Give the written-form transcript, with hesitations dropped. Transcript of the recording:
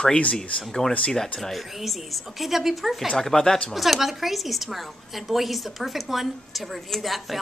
Crazies. I'm going to see that tonight. Crazies. Okay, that'd be perfect. We can talk about that tomorrow. We'll talk about The Crazies tomorrow. And boy, he's the perfect one to review that film.